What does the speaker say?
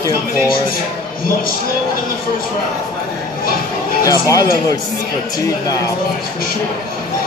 And forth. Much slower than the first round. Yeah, Marlon looks fatigued now. For sure.